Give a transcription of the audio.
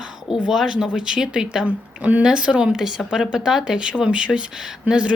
Уважно вичитуйте, не соромтеся перепитати, якщо вам щось не зрозуміло.